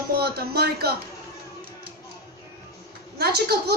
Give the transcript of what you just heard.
Моята майка. Значи какво?